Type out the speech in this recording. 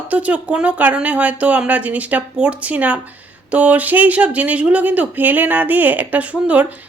অথচ কোনো কারণে হয়তো আমরা জিনিসটা পরছি না, তো সেই সব জিনিসগুলো কিন্তু ফেলে না দিয়ে একটা সুন্দর